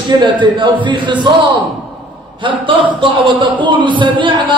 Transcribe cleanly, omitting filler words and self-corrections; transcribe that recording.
مشكلة أو في خصام، هل تخضع وتقول سمعنا؟